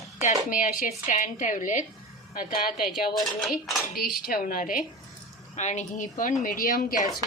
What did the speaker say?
त्यात मी असे स्टँड ठेवलेत. आता त्याच्यावर मी डिश ठेवणार आहे आणि ही पण मीडियम गॅस.